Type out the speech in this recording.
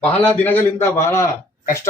ಬಹಳ ದಿನಗಳಿಂದ ಬಹಳ ಕಷ್ಟ.